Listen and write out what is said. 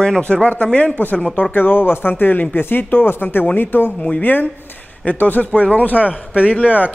Pueden observar también, pues el motor quedó bastante limpiecito, bastante bonito, muy bien. Entonces pues vamos a pedirle a